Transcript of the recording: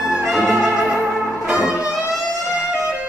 (no speech)